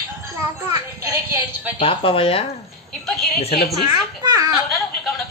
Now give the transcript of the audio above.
கிரேக்கி ஆயிடுச்சு பாட்டி. பாப்பாவையா? இப்ப கிரேக்கி. இந்த செல்லப்படி. நான் ஒரு நாள் உங்களுக்கு அவனை.